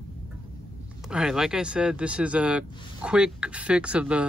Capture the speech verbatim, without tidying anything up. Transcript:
All right, like I said, this is a quick fix of the